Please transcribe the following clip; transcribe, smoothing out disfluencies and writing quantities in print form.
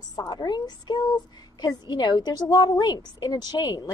Soldering skills, because, you know, there's a lot of links in a chain.